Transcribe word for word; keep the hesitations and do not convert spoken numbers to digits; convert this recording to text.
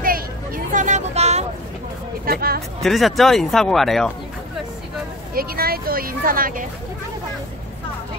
네, 인사하고 가. 이따가. 네, 들으셨죠? 인사하고 가래요. 얘기나 해줘, 인사나게.